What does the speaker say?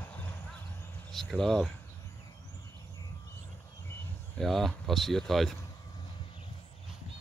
Ist klar. Ja, passiert halt.